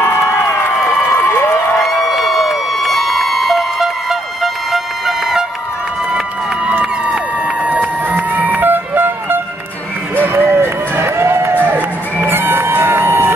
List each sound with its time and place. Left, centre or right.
0.7 s crowd: centre
1.1 s crowd: left
1.8 s crowd: centre
8.1 s music: right
10.1 s run: right
11.5 s crowd: right